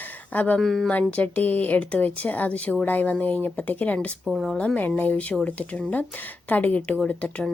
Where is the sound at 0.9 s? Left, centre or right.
Left.